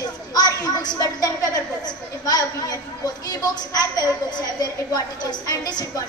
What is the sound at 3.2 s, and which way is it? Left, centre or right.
A woman's voice, left.